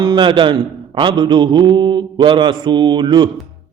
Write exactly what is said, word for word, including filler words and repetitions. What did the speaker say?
Muhammeden abduhu ve rasuluh.